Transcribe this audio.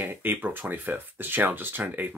April 25th. This channel just turned 8